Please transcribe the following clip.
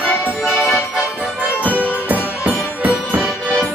(no speech)